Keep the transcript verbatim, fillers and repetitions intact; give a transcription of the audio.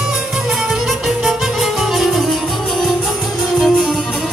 (no speech)